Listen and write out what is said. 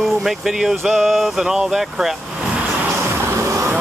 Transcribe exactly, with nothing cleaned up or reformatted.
Make videos of, and all that crap.